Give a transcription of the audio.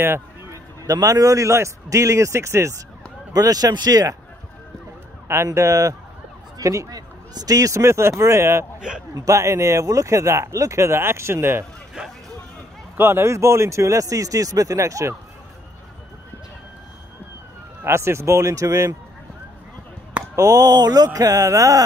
Yeah. The man who only likes dealing in sixes, Brother Shamshir. And can you Steve Smith over here, batting here. Well, look at that. Look at that action there. Go on now, who's bowling to him? Let's see Steve Smith in action. Asif's bowling to him. Oh, look at that.